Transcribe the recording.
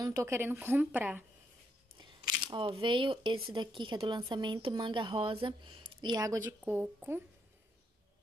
Não tô querendo comprar. Ó, veio esse daqui que é do lançamento, manga rosa e água de coco.